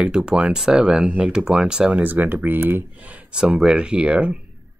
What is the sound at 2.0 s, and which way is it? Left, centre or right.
Speech, right.